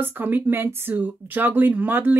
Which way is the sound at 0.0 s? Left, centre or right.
Right.